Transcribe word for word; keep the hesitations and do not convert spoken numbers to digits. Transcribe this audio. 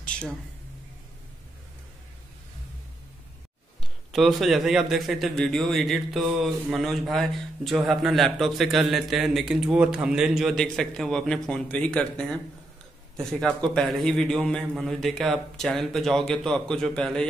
अच्छा, तो दोस्तों जैसे कि आप देख सकते हैं वीडियो एडिट तो मनोज भाई जो है अपना लैपटॉप से कर लेते हैं, लेकिन जो थंबनेल जो देख सकते हैं वो अपने फ़ोन पे ही करते हैं। जैसे कि आपको पहले ही वीडियो में मनोज देखा, आप चैनल पे जाओगे तो आपको जो पहले ही।